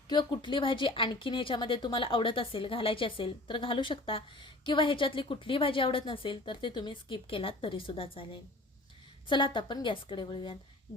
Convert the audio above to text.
किंवा कुठली भाजी आणखीन ह्याच्यामध्ये तुम्हाला आवडत असेल, घालायची असेल तर घालू शकता, किंवा ह्याच्यातली कुठली भाजी आवडत नसेल तर ते तुम्ही स्किप केलात तरीसुद्धा चालेल. चला आता आपण गॅसकडे वळूयात.